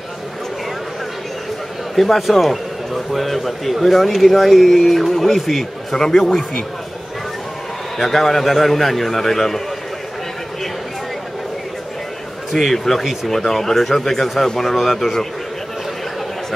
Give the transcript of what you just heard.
¿Qué pasó? No puede ver el partido. Pero Niki, no hay wifi. Se rompió wifi. Y acá van a tardar un año en arreglarlo. Sí, flojísimo estamos, pero yo estoy cansado de poner los datos yo.